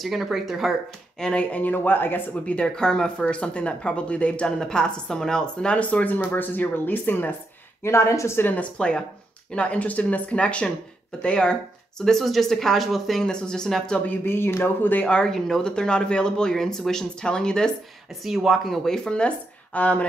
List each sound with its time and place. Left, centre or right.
0.0 s speech: centre
1.2 s speech: centre; by 2.2 s left
2.4 s speech: centre; by 7.2 s left
7.8 s a woman's voice: left
8.4 s speech: left
8.7 s speech: centre
12.0 s speech: centre
13.2 s speech: centre
14.2 s speech: left
15.0 s speech: centre
18.2 s speech: centre
18.9 s speech: centre